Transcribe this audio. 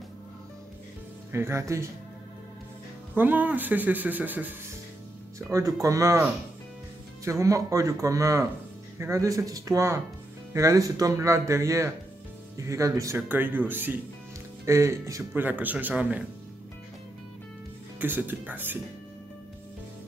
Regardez. Vraiment, c'est hors du commun. C'est vraiment hors du commun. Regardez cette histoire. Regardez cet homme-là derrière. Il regarde le cercueil lui aussi. Et il se pose la question, ça, mais que s'est-il passé?